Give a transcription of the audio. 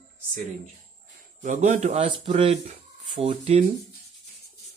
Syringe. We are going to aspirate 14.